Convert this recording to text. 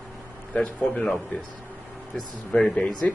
That's formula of this. This is very basic.